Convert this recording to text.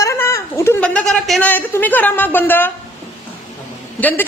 करा ना, उठून बंद करा. ते नाही तर तुम्ही करा मग बंद. जनतेच्या.